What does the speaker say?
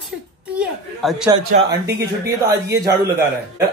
छुट्टी है। अच्छा, आंटी की छुट्टी है तो आज ये झाड़ू लगा रहा है।